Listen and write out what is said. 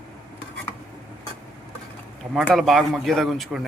టమాటాలు బాగా మగ్గేదాకా ఉంచుకోండి.